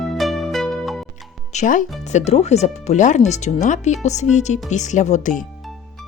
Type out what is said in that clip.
Чай – це другий за популярністю напій у світі після води.